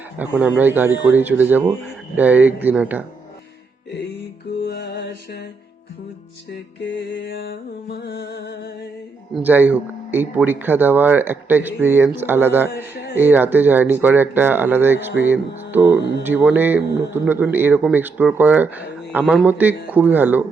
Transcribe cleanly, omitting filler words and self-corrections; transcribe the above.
এখন আমরা এই গাড়ি করেই চলে যাব ডাইরেক্ট দিনহাটা। যাই হোক, এই পরীক্ষা দেওয়ার একটা এক্সপিরিয়েন্স আলাদা, এই রাতে জার্নি করার একটা আলাদা এক্সপিরিয়েন্স। তো জীবনে নতুন নতুন এরকম এক্সপ্লোর করা আমার মতে খুবই ভালো।